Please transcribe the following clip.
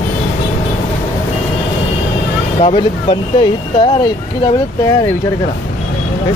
दाबेली बनते ही तयार आहे, इतकी दाबेली तयार आहे, विचार करा. हे.